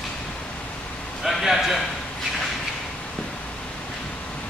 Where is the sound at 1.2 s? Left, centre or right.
Centre.